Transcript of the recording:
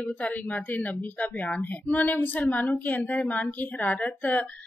वो तालीमात नबी का बयान है। उन्होंने मुसलमानों के अंदर ईमान की हरारत।